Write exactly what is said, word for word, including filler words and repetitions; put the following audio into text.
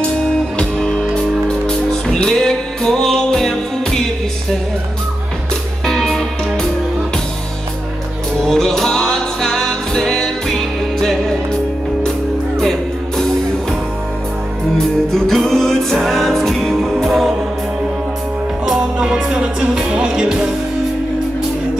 So let go and forgive yourself for the hard times that we've been dealt. Yeah. Let the good times keep rolling. Oh, no one's gonna do it for you now.